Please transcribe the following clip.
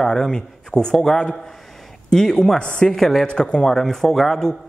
Arame ficou folgado. E uma cerca elétrica com o arame folgado.